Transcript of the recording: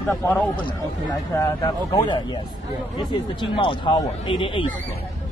The bottle opener, like the golden, yes. This is the Jingmao Tower, 88th floor.